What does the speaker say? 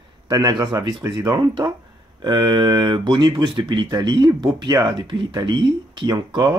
Tana Grâce, ma vice-présidente. Bonnie Bruce depuis l'Italie. Bopia depuis l'Italie. Qui encore?